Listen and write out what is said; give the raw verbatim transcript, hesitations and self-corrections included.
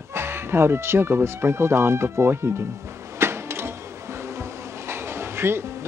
Powdered sugar was sprinkled on before heating. Puis.